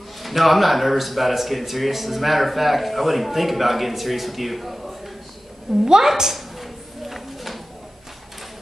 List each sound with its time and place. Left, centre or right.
0.2 s speech: centre
5.9 s a woman's voice: centre
6.3 s a sound: centre